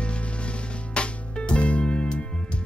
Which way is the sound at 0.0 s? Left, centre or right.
Left.